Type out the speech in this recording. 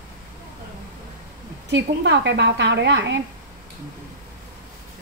Thì cũng vào cái báo cáo đấy à em?